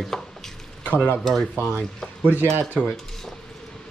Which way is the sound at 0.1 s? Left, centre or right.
Centre.